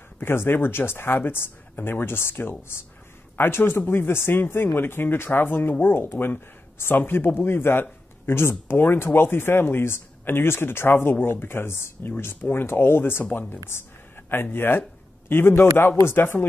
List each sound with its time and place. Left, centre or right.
0.2 s speech: left